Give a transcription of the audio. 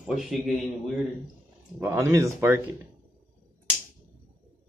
Why she getting weirder? Well, let me just spark it.